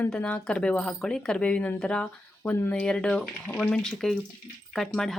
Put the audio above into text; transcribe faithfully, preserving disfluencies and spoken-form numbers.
ನಂತರ ಕರಿಬೇವು ಹಾಕ್ಕೊಳ್ಳಿ. ಕರಿಬೇವಿನ ನಂತರ ಒಂದು ಎರಡು ಒಣಮೆಣ್ಸಿನ್ಕಾಯಿ ಕಟ್ ಮಾಡಿ.